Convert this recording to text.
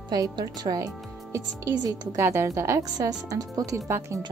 Paper tray. It's easy to gather the excess and put it back in.